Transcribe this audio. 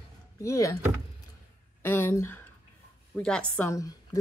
Yeah. And we got some.